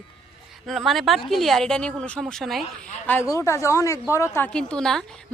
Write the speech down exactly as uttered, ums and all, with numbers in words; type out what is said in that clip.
মানে but clear, এটা নিয়ে কোনো সমস্যা নাই। আর গরুটা যে অনেক বড় তা কিন্তু না।